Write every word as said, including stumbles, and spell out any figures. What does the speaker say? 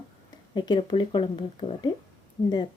வைக்கிற புளிக்குழம்புக்கு வந்து இந்த.